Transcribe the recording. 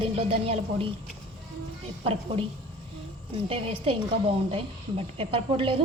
దీంట్లో ధనియాల పొడి, పెప్పర్ పొడి ఉంటే వేస్తే ఇంకా బాగుంటాయి. బట్ పెప్పర్ పొడి లేదు.